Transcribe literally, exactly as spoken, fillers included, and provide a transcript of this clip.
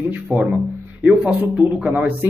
Seguinte forma: eu faço tudo, o canal é cem.